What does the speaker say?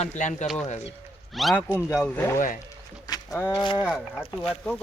Plan કરવો હવે. મહાકુંભ જાવું છે? ઓવે. સાચું વાત કહું.